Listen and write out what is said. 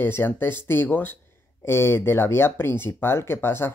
Sean testigos de la vía principal que pasa.